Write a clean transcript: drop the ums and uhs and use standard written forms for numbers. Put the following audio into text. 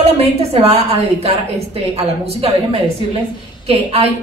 Solamente se va a dedicar a la música. Déjenme decirles que hay